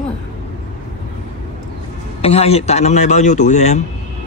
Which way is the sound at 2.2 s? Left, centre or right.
Centre.